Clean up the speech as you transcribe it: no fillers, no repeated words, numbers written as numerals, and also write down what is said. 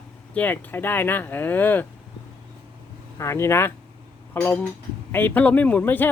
แยกใช้ได้นะ เออ นี่นะ พัดลมไอ้พัดลมไม่หมุนไม่ใช่